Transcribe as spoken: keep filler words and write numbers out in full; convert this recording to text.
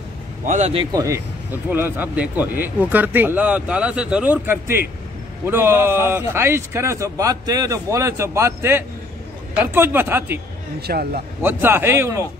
वादा देखो है रसूल साहब देखो है, वो करती, अल्लाह ताला से जरूर करती। उन्होंने ख्वाहिश करे सो बात थे, जो बोले सो बात थे, कर कुछ बताती इंशाअल्लाह। वत्सा है उन्होंने।